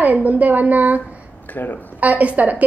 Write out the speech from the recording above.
En dónde van a estar.